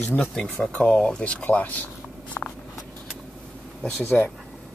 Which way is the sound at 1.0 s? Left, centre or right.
Centre.